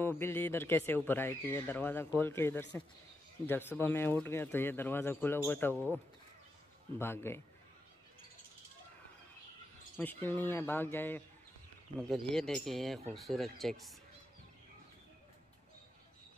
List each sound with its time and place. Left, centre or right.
0.0 s speech: centre
7.0 s speech: centre
9.9 s speech: centre